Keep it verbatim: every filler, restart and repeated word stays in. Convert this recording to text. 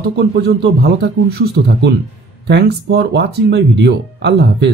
ততক্ষণ পর্যন্ত ভালো থাকুন, সুস্থ থাকুন। Thanks for watching my video. আল্লাহ হাফেজ।